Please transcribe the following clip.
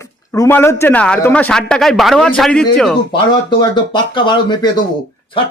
রুমাল হচ্ছে না, আর তোমরা 60 টাকায় 12 হাত শাড়ি দিচ্ছ। এই দেখুন, 12 হাত দেবো, একদম পাক্কা 12 মেপে দেবো। 60।